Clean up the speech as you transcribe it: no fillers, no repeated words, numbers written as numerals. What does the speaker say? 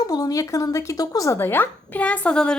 İstanbul'un yakınındaki 9 adaya Prens Adaları.